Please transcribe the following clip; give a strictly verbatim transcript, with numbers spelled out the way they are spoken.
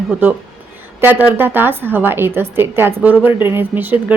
होतो. त्यात अर्धा तास हवा येत असते. त्याचबरोबर ड्रेनेज मिश्रित.